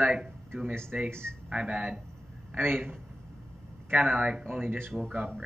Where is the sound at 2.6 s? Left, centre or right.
Right.